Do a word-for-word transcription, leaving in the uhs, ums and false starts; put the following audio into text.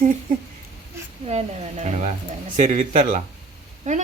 வேணாம் வேணாம். வேணாவா? சரி, வித்தரலாம். வேணாம்.